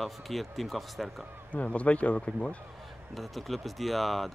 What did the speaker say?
Of ik hier het team kan versterken. Ja, wat weet je over Quick Boys? Dat het een club is die